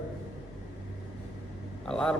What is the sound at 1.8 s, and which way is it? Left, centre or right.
Speech, centre.